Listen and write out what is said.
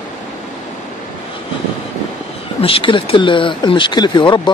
المشكلة في أوروبا.